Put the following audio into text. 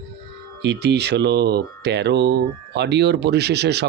ইতি শ্লোক 13। অডিওর পরিশেষে।